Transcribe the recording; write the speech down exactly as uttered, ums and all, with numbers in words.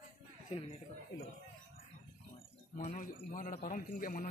Manoj मालड़ा पारम किन के मनोज।